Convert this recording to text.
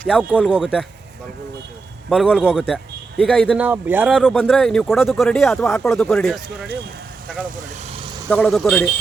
ಯಾವ ಕೋಲ್ಗೆ ಹೋಗುತ್ತೆ? ಬಲಗೋಲ್ಗೆ ಹೋಗುತ್ತೆ. ಈಗ ಇದನ್ನು ಯಾರು ಬಂದರೆ ನೀವು ಕೊಡೋದಕ್ಕೂ ರೆಡಿ ಅಥವಾ ಹಾಕೊಳ್ಳೋದಕ್ಕೂ ರೆಡಿ, ತಗೊಳ್ಳೋದಕ್ಕೂ ರೆಡಿ.